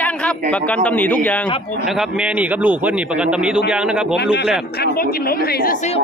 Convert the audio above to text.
อย่างครับ ประกันตำหนิทุกอย่างนะครับแม่นี่กับลูกเพิ่นนี่ประกันตำหนิทุกอย่างนะครับ ผมลูกแรก คันบ่กินนมให้ซื้อ